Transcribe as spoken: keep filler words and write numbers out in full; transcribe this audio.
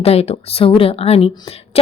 येतो. सौर आणि.